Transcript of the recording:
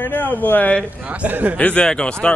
Right now, boy. His ass gonna start.